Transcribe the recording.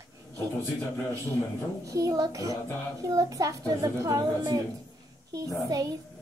Opozita përjashtume në rrugë. He looks after the parliament. He says.